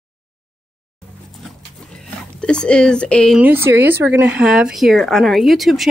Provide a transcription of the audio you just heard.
This is a new series we're going to have here on our YouTube channel.